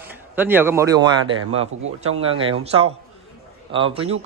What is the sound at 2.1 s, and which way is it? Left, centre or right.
Speech, right.